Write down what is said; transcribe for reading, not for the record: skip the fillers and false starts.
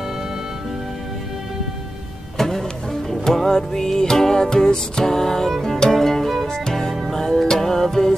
What we have is timeless. My love is.